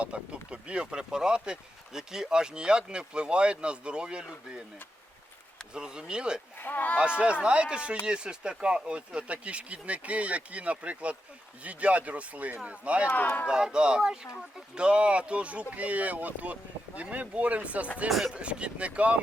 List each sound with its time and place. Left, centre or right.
0.0 s speech: centre
5.7 s speech: centre
6.6 s speech: left
7.0 s speech: centre
13.1 s speech: left
13.5 s speech: centre
18.1 s speech: centre
18.3 s speech: centre